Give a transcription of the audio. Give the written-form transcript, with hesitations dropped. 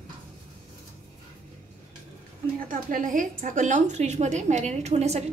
आणि आता आपल्याला हे झाकण लावून फ्रीजमध्ये मॅरिनेट होण्यासाठी.